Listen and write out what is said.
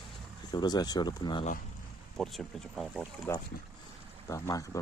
Cred că vreo 10 euro până la porticele principale, portul Dafni. Da, mai că.